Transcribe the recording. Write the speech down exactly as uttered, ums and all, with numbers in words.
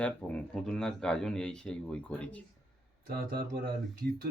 আর পুতুল নাচ, গাজন, এই সেই ওই করেছি। তা তারপর আর কীর্তন।